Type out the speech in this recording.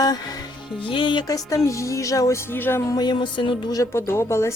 Є якась там їжа, ось їжа моєму сину дуже подобалась.